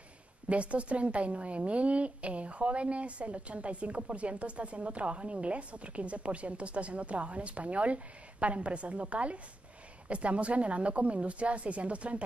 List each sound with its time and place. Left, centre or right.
0.5 s a woman's voice: right